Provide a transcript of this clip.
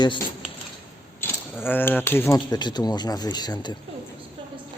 Jest. Ale raczej wątpię, czy tu można wyjść tędy.